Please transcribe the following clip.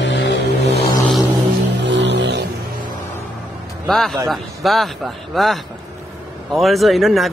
به به، به به، به به. آقا رضا، اینا.